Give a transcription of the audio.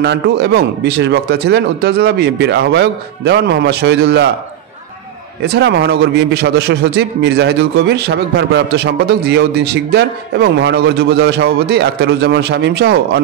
নান্টু এবং বিশেষ বক্তা ছিলেন উত্তর জেলা বিএনপির আহ্বায়ক দেওয়ান মোহাম্মদ শহীদুল্লাহ। এছাড়া মহানগর বিএনপি সদস্য সচিব মীর জাহিদুল কবির, সাবেক ভারপ্রাপ্ত সম্পাদক জিয়াউদ্দিন শিকদার এবং মহানগর যুবদলের সভাপতি আখতারুজ্জামান শামীম সহ।